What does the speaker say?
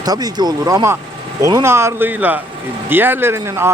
Tabii ki olur ama onun ağırlığıyla diğerlerinin